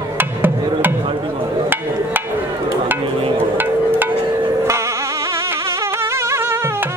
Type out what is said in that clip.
கழட்டி கொண்டு.